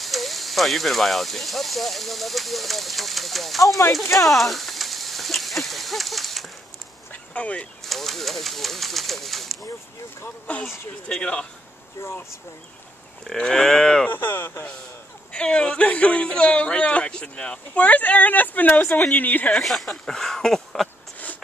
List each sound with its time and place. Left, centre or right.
0.0 s speech: centre
7.1 s a sound: centre
7.8 s speech: centre
10.4 s speech: centre
12.0 s speech: left
13.3 s speech: centre
14.0 s speech: left
15.3 s speech: centre
19.5 s speech: centre